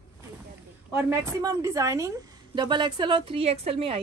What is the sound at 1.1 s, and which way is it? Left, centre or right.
A woman's voice, centre.